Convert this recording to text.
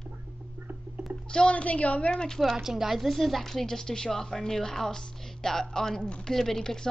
So I want to thank you all very much for watching, guys. This is actually just to show off our new house that on Flippity Pixel.